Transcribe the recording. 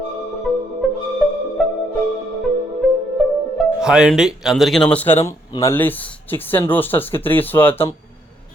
Hi అండి, అందరికీ నమస్కారం. నల్లీస్ చిక్స్ అండ్ రోస్టర్స్కి తిరిగి స్వాగతం.